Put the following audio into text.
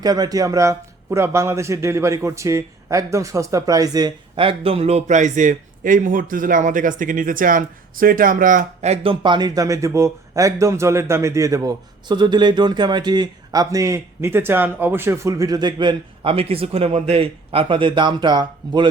ক্যামেরাটি আমরা পুরো বাংলাদেশে ডেলিভারি করছি একদম সস্তা প্রাইসে, একদম লো প্রাইসে। এই মুহূর্তে যদি আমাদের কাছ থেকে নিতে চান, সো এটা আমরা একদম পানির দামে দেব, একদম জলের দামে দিয়ে দেবো। সো যদি এই ড্রোন ক্যামেরাটি আপনি নিতে চান, অবশ্যই ফুল ভিডিও দেখবেন। আমি কিছুক্ষণের মধ্যেই আপনাদের দামটা বলে।